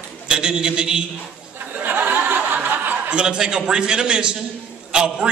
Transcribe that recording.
That didn't get to eat. We're going to take a brief intermission. A brief.